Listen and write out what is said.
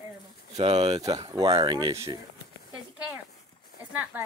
So it's a wiring issue. Because you can't. It's not like.